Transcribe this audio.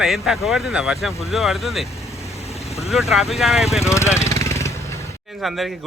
ఏం తక్కువ పడుతుందా? వర్షం ఫుల్ పడుతుంది, full traffic jam అయిపోయింది రోడ్లని. ఫ్రెండ్స్ అందరికీ.